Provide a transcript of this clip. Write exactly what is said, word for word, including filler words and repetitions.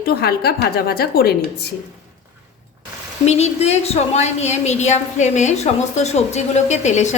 একটু হালকা ভাজা ভাজা করে নিচ্ছি। মিনিট দুয়েক সময় নিয়ে মিডিয়াম ফ্লেমে সমস্ত সবজিগুলোকে তেলের সাথে।